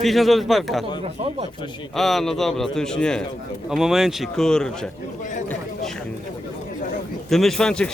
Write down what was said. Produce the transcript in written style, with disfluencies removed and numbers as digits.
50 zł parka. A, no dobra, to już nie. O momencik, kurczę. Ty myślanczyk.